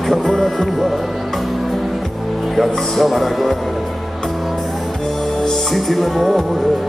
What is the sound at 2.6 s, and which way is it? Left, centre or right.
Music, centre.